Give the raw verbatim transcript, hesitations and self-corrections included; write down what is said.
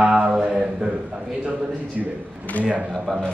Kalender. Tak kei contohnya siji wae. Ini yang apa namanya?